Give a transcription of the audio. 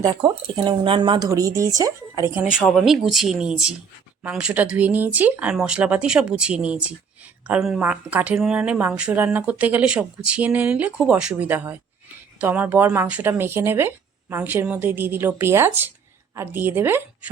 দেখো এখানে উনান মা ধরিয়ে দিয়েছে, আর এখানে সব আমি গুছিয়ে নিয়েছি। মাংসটা ধুয়ে নিয়েছি আর মশলাপাতি সব গুছিয়ে নিয়েছি, কারণ কাঠের উনানে মাংস রান্না করতে গেলে সব গুছিয়ে নিলে খুব অসুবিধা হয়। তো আমার বর মাংসটা মেখে নেবে। মাংসের মধ্যে দিয়ে দিল পেঁয়াজ আর দিয়ে দেবে।